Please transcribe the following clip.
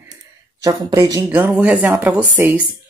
Já comprei de engano, vou resenhar pra vocês.